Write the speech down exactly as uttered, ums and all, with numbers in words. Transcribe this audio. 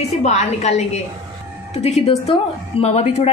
इसे बाहर निकालेंगे। तो देखिए दोस्तों, मावा भी थोड़ा।